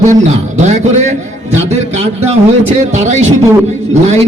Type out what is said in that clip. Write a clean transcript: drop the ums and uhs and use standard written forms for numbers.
না, দয়া করে যাদের কার্ড দেওয়া হয়েছে তারাই শুধু লাইন।